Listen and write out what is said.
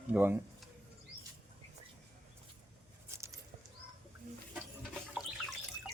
இங்கே வாங்க.